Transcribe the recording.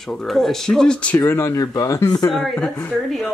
Shoulder right. Is she just chewing on your bun? Sorry, that's dirty.